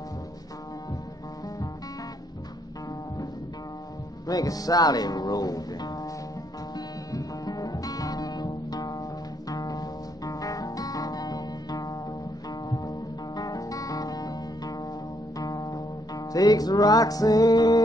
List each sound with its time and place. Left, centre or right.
4.3 s music: left
7.1 s music: left
9.5 s guitar: left
12.6 s music: left
13.4 s guitar: left
15.3 s music: left